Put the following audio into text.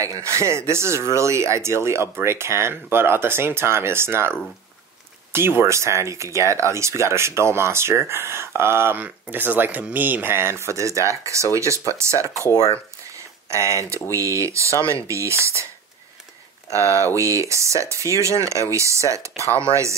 This is really ideally a brick hand, but at the same time, it's not the worst hand you could get. At least we got a Shaddoll monster. This is like the meme hand for this deck. So we just put set a core, and we summon Beast. We set Fusion, and we set Polymerization.